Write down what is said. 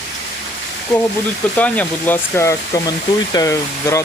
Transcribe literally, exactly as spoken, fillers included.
У кого будуть питання, будь ласка, коментуйте.